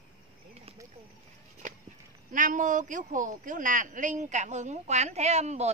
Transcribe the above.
Nam mô Cứu Khổ Cứu Nạn Linh Cảm Ứng Quán Thế Âm Bồ.